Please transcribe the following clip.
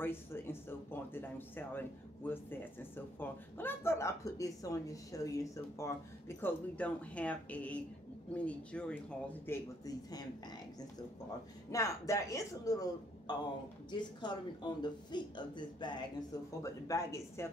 Bracelet and so forth that I'm selling with this and so forth. But I thought I'd put this on to show you and so forth because we don't have a mini jewelry haul today with these handbags and so forth. Now there is a little discoloring on the feet of this bag and so forth, but the bag itself